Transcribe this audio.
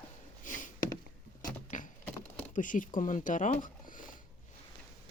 Пишіть в коментарях.